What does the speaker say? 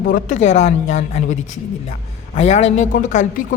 പുറത്തു കയറാൻ ഞാൻ അനുവദിച്ചിരുന്നില്ല. അയാൾ എന്നെക്കൊണ്ട് കൽപ്പിക്കുന്നു.